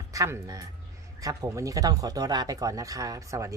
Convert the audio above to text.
ถ้ำนะครับผมวันนี้ก็ต้องขอตัวลาไปก่อนนะครับ สวัสดี